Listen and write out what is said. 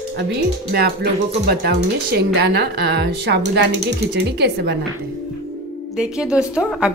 अभी मैं आप लोगों को बताऊंगी शेंगदाना साबूदाने की खिचड़ी कैसे बनाते हैं। देखिए दोस्तों, अब।